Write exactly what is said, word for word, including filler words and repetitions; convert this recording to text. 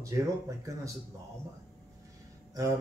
Gerald, my kinders het name.